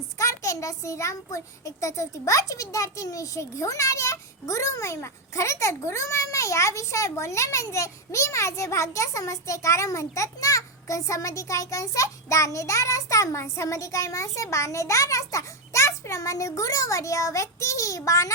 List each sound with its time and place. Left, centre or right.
0.2 s a child's voice: left